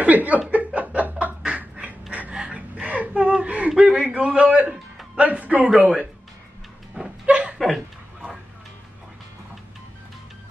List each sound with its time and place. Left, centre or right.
0.0 s speech: right
0.7 s chuckle: right
1.2 s snicker: right
2.3 s gasp: centre
2.7 s gasp: right
4.4 s speech: right
7.0 s a sound: centre
7.5 s chuckle: centre